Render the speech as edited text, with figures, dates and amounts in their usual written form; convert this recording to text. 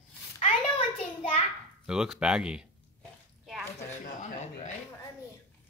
I know what's in that. It looks baggy. Yeah. That's what she wanted, right?